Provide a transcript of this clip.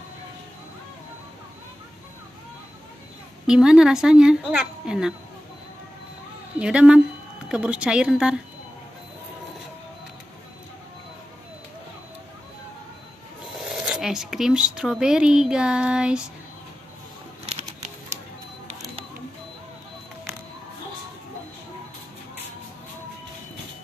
Gimana rasanya? Enak. Enak. Ya udah, Mam, keburu cair ntar. Es krim stroberi, guys.